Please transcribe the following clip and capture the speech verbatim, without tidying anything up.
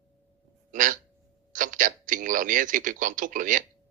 นะ กำจัดสิ่งเหล่านี้ที่เป็นความทุกข์เหล่านี้